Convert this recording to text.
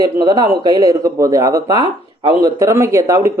800 தானே அவங்க கையில் இருக்க போகுது. அதைத்தான் அவங்க திறமைக்கு ஏற்றாப்படி.